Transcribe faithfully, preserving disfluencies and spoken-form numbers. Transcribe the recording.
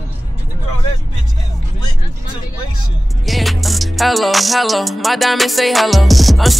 Bro, that bitch is lit tuition. Yeah, uh, hello, hello, my diamonds say hello. I'm.